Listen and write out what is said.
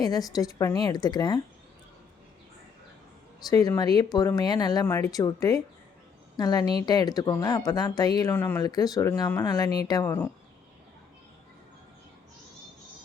இதை ஸ்டிச் பண்ணி எடுத்துக்கிறேன். ஸோ இது மாதிரியே பொறுமையாக நல்லா மடித்து விட்டு நல்லா நீட்டாக எடுத்துக்கோங்க. அப்போ தான் தையலும் நம்மளுக்கு சுருங்காமல் நல்லா நீட்டாக வரும்.